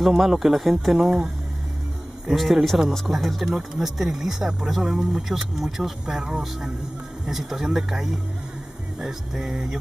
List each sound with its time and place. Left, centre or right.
0.0 s speech: centre
2.3 s speech: centre